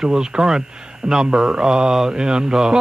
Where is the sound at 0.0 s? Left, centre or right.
Centre.